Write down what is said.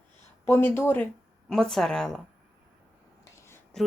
помідори, моцарела.